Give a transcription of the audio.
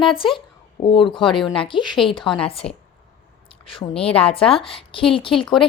আছে, ওর ঘরেও নাকি সেই ধন আছে। শুনে রাজা খিলখিল করে।